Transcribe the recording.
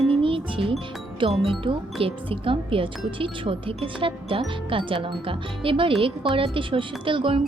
নিয়েছি tomato, capsicum, পেঁয়াজ কুচি, 6 থেকে 7টা কাঁচা লঙ্কা। এবারে কড়াতে সর্ষের তেল গরম।